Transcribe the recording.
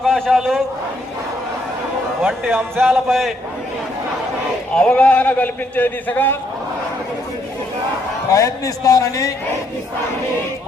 అవకాశాలు వంటి అంశాలపై అవగాహన కల్పించే దిశగా ప్రయత్నిస్తానని.